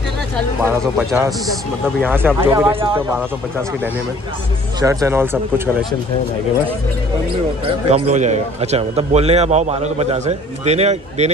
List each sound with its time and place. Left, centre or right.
0.6 s speech: centre
4.7 s speech: centre
7.6 s a man's voice: right